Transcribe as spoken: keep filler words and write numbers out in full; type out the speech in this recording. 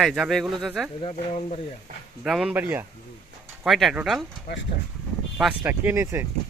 যাবে এগুলো চাচা? এটা ব্রাহ্মণবাড়িয়া। ব্রাহ্মণবাড়িয়া। কয়টা টোটাল? পাঁচটা। পাঁচটা। কে নিয়েছে?